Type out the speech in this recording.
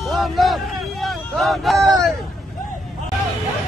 Long live! Long live!